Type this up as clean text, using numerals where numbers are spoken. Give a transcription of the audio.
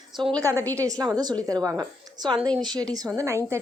So உங்களுக்கு அந்த டீட்டெயில்ஸ்லாம் வந்து சொல்லி தருவாங்க. ஸோ அந்த இனிஷியேட்டிவ்ஸ் வந்து 9:30.